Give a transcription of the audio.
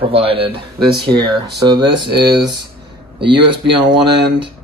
Provided this here. So this is a USB on one end.